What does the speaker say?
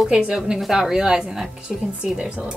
Case opening without realizing that, because you can see there's a little